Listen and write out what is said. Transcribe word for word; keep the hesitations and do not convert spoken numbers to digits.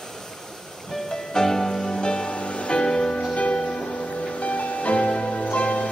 (no speech)